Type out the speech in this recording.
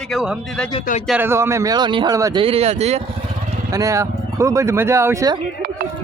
કે એવું સમજી જજો. તો અત્યારે તો અમે મેળો નિહાળવા જઈ રહ્યા છીએ અને ખૂબ જ મજા આવશે.